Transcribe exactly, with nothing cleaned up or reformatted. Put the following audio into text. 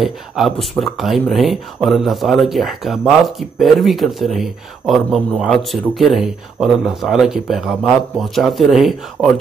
आप उस पर कायम रहें और अल्लाह ताला के अहकामात की पैरवी करते रहें और ममनुआत से रुके रहें और अल्लाह ताला के पैगामात पहुँचाते रहें और।